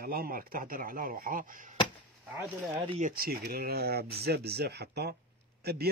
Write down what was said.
La marque تهدر على روحها. عندنا هذه التيغر بزاف بزاف حطه.